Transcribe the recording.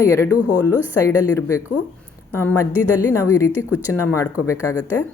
ಎರಡು ಹೋಲು ಸೈಡಲ್ಲಿರಬೇಕು, ಮಧ್ಯದಲ್ಲಿ ನಾವು ಈ ರೀತಿ ಕುಚ್ಚನ್ನು ಮಾಡ್ಕೋಬೇಕಾಗತ್ತೆ.